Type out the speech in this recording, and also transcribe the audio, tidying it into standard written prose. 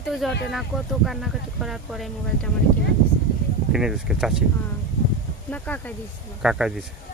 তো জটে না, কত কান্নাকাটি করার পরে মোবাইলটা আমার কিনে দিছে। কিনে দিছে চাচি? হ্যাঁ। না, কাকাই দিছিল। কাকাই দিছে।